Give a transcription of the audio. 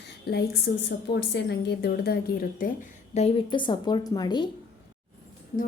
Likes, ಸಪೋರ್ಟ್ಸೇ ನನಗೆ ದೊಡ್ಡದಾಗಿರುತ್ತೆ. ದಯವಿಟ್ಟು support ಮಾಡಿ.